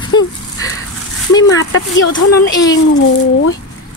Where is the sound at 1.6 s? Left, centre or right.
Left.